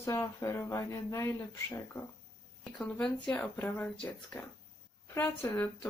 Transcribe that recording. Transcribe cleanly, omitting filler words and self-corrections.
Zaoferowania najlepszego. I Konwencja o prawach dziecka. Prace nad tą